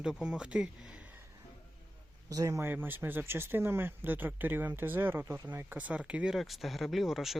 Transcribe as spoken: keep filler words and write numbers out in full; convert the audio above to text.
Допомогти. Займаємось ми запчастинами до тракторів М Т З, роторної косарки Віракс та граблі Ворошилова.